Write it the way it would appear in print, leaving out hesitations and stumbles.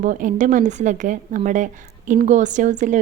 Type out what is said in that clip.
അപ്പോൾ എന്റെ മനസ്സിലൊക്കെ നമ്മുടെ ഇൻ ഗോസ്റ്റ് ഹൗസിലെ.